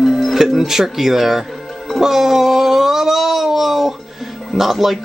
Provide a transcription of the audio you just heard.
Getting tricky there. Whoa, whoa, whoa! Not like